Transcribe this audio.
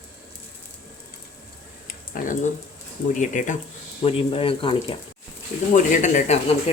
അതൊന്ന് മുരിയട്ടെ കേട്ടോ. മുരിയുമ്പോൾ ഞാൻ കാണിക്കാം. ഇത് മുരിഞ്ഞിട്ടുണ്ട് കേട്ടോ. നമുക്ക്.